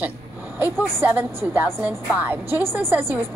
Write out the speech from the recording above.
April 7th, 2005. Jason says he was